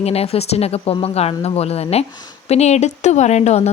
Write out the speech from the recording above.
ഇങ്ങനെ ഫെസ്റ്റിനൊക്കെ പോകുമ്പം കാണുന്ന പോലെ തന്നെ. പിന്നെ എടുത്തു പറയേണ്ട ഒന്ന്.